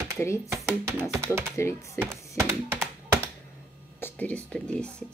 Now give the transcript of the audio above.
30 на 137. 410.